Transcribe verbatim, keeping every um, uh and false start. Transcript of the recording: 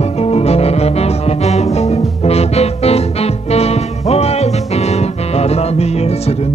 Alright.